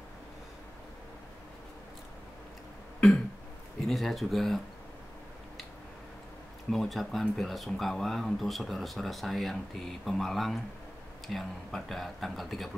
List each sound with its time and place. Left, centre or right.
3.8 s speech: centre
6.7 s speech: centre